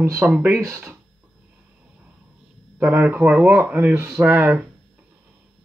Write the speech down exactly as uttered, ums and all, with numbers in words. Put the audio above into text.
Some beast. Don't know quite what, and he's uh,